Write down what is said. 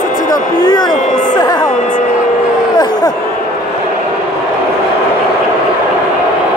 To the beautiful sounds.